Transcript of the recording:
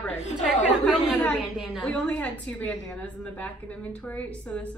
Tara couldn't find another bandana. We only had two bandanas in the back in inventory, so this